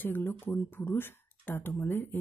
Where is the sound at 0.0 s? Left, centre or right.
Left.